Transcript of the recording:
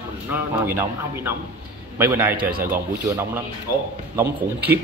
Mình nó Không bị nóng. Không bị nóng. Mấy bữa nay trời Sài Gòn buổi trưa nóng lắm. Ủa? Nóng khủng khiếp.